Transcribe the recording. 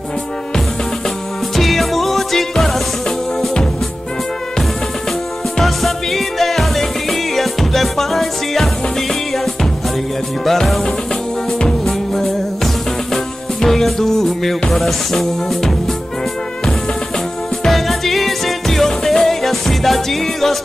Te amo de coração. Nossa vida é alegria, tudo é paz e harmonia. Areia de Baraúnas, venha do meu coração. Terra de gente ordeira, cidade gostosa.